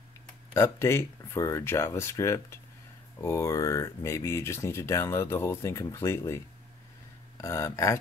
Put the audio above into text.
Update for JavaScript, or maybe you just need to download the whole thing completely. After